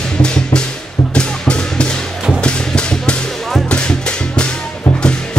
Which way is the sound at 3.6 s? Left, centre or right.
Centre.